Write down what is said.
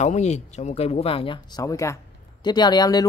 60.000 cho một cây búa vàng nhá, 60k. Tiếp theo thì em lên.